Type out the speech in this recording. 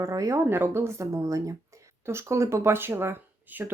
Не робила замовлення. Тож, коли побачила, що